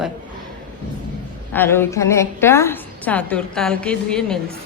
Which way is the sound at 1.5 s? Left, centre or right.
Centre.